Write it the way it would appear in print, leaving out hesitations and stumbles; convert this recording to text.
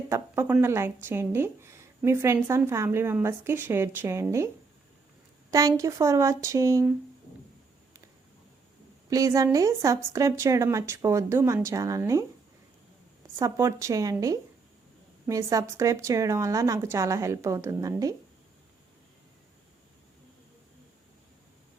తప్పకుండా లైక్ చేయండి, మీ friends and family మెంబర్స్కి షేర్ చేయండి. Thank you for watching. Please అండి, సబ్స్క్రైబ్ చేయడం మర్చిపోవద్దు. మన ఛానల్ని సపోర్ట్ చేయండి. మీరు సబ్స్క్రైబ్ చేయడం వల్ల నాకు చాలా హెల్ప్ అవుతుందండి.